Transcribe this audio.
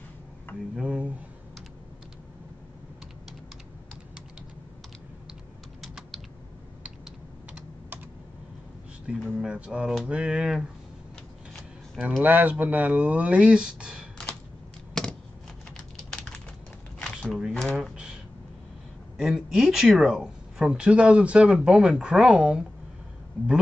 There you go. Steven Matz auto there. And last but not least, let's see what we got. An Ichiro from 2007 Bowman Chrome. Blue.